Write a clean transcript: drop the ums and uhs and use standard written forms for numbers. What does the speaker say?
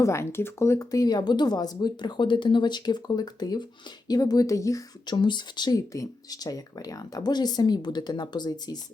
Новенький в колективі, або до вас будуть приходити новачки в колектив, і ви будете їх чомусь вчити, ще як варіант. Або ж і самі будете на позиції.